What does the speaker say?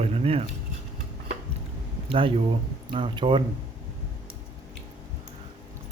นะเนี่ย ได้อยู่อ้าวชน